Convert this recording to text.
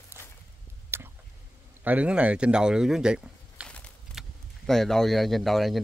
Phải đứng cái này trên đầu rồi cô chú anh chị. Đây là đồi này, nhìn đồi này, nhìn.